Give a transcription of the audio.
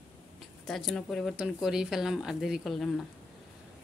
তার জন্য পরিবর্তন করেই ফেললাম, আর দেরি করলাম না।